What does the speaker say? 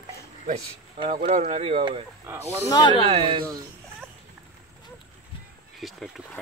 Weshi. Wanakula unariwa wewe. Nora. She start to cry.